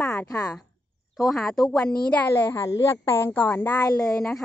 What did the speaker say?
บาทค่ะ โทรหาตุ๊กวันนี้ได้เลยค่ะ เลือกแปลงก่อนได้เลยนะคะ